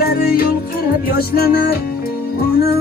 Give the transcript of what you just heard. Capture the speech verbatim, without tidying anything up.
Yo'l qarab yoshlanar. Ona.